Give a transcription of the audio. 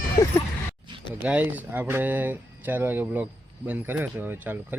તો ગાઈઝ, આપણે 4 વાગે બ્લોગ બંધ કર્યો હતો, હવે ચાલુ કરી.